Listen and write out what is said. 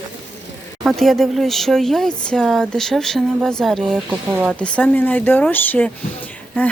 От я дивлюсь, що яйця дешевше на базарі купувати. Самі найдорожчі.